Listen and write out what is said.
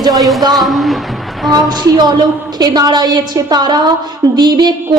জয়গান। আসি অলক্ষ্যে দাঁড়াইয়েছে তারা, দিবে।